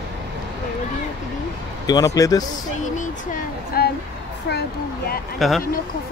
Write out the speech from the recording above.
Wait, what do you have to do? You want to play this? So you need to throw a ball, yeah, and if you knock off